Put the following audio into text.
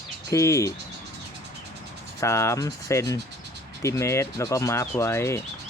ที่ 3 เซนติเมตรแล้วก็ mark ไว้